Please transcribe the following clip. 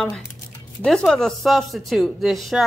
This was a substitute, this